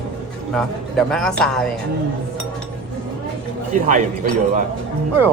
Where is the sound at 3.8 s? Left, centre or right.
Right.